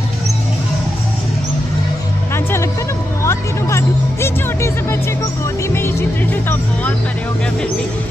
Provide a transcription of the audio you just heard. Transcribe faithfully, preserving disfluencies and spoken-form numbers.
अच्छा लगता है ना, बहुत दिनों बाद इतने छोटे से बच्चे को गोदी में ही चित्र तो बहुत बड़े हो गए फिर भी।